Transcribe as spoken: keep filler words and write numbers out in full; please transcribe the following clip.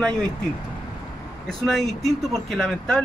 Un año distinto. Es un año distinto porque lamentablemente